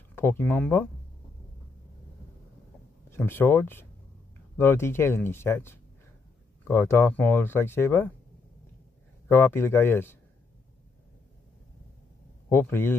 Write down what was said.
Pokemon Ball. Some swords. A lot of detail in these sets. Got a Darth Maul's lightsaber. Look how happy the guy is. Hopefully